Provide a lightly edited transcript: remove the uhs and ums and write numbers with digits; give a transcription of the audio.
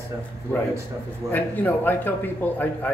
Stuff, the good stuff as well. And you know, I tell people, I